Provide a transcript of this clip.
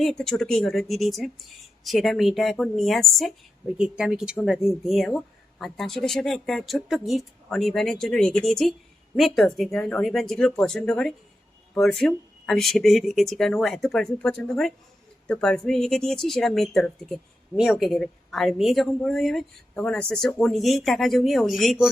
একটা ছোটো cake order দিয়ে দিয়েছিলাম, সেটা মেয়েটা এখন নিয়ে আসছে। ওই কেকটা আমি কিছুক্ষণ বাদে নিতে যাবো। আর তার সাথে সাথে একটা ছোট্ট গিফট অনির্বাণের জন্য রেখে দিয়েছি মেয়ের তরফ থেকে, কারণ অনির্বাণ যেগুলো পছন্দ করে পারফিউম, আমি সেটাই রেখেছি, কারণ ও এত পারফিউম পছন্দ করে, তো পারফিউম রেখে দিয়েছি, সেটা মেয়ের তরফ থেকে, মেয়ে ওকে দেবে। আর মেয়ে যখন বড় হয়ে যাবে তখন আস্তে আস্তে ও নিজেই টাকা জমিয়ে ও নিজেই করবে।